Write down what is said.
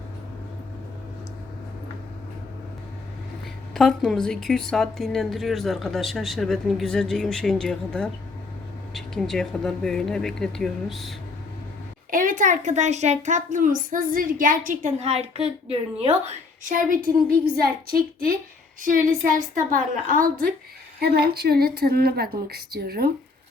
Tatlımızı 2-3 saat dinlendiriyoruz arkadaşlar. Şerbetini güzelce yumuşayıncaya kadar, çekinceye kadar böyle bekletiyoruz. Evet arkadaşlar, tatlımız hazır. Gerçekten harika görünüyor. Şerbetini bir güzel çekti. Şöyle servis tabağına aldık. Hemen şöyle tadına bakmak istiyorum.